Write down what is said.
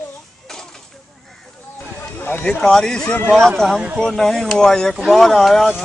अधिकारी से बात हमको नहीं हुआ, एक बार आया।